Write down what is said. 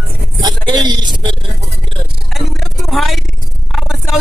Mas é isto mesmo em português. And we have to hide ourselves.